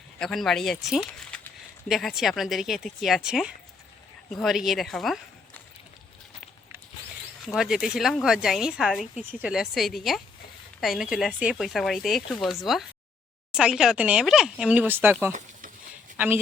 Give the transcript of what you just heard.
এখন বাড়ি যাচ্ছি, দেখাচ্ছি আপনাদেরকে এতে কি আছে, ঘরে গিয়ে দেখাবো। ঘর যেতেছিলাম, ঘর যাইনি, সারাদিন পিছিয়ে চলে আসছে এইদিকে, তাই জন্য চলে আসছি এই পয়সা বাড়িতে একটু বসবো। সাইকেল চালাতে নেই এবারে, এমনি বসে থাকো। আমি।